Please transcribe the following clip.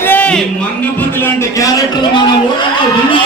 ఈ మంగపతి లాంటి క్యారెక్టర్ మన ఊళ్ళో.